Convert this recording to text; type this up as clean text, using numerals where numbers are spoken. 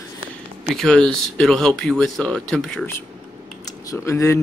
because it'll help you with temperatures. So, and then